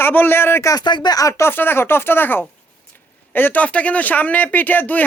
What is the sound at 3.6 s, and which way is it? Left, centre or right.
Speech, left.